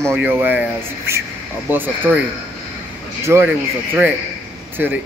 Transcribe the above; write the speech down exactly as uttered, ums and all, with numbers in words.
On your ass. A bust a three. Jordan was a threat to the